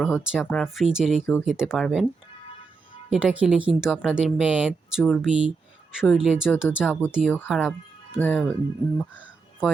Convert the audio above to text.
হচ্ছে আপনারা ফ্রিজে রেখেও খেতে পারবেন। এটা খেলে কিন্তু আপনাদের মেদ, চর্বি, শরীরের যত যাবতীয় খারাপ।